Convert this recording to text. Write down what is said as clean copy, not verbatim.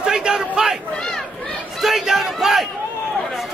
Straight down the pipe! Straight down the pipe!